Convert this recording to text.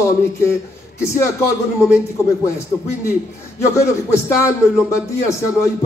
Che si raccolgono in momenti come questo. Quindi io credo che quest'anno in Lombardia siano